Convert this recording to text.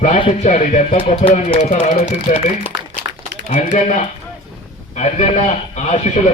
Plot ఇచ్చాడు. ఇది ఎంత గొప్పదని మీరు ఒకసారి ఆలోచించండి. అంజన్న ఆశీస్సులు.